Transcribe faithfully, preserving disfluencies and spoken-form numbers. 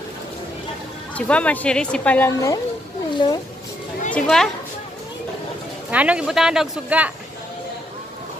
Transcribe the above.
Tu vois, ma chérie, c'est pas la même. Hello. Tu vois? Nganong gibutangan daw suga.